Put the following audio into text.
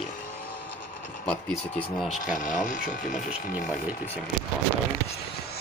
Подписывайтесь на наш канал, девчонки и мальчишки, не болейте, всем крепкого здоровья.